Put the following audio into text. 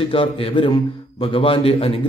ഏവരും ഭഗവാന്റെ അനുഗ്രഹം.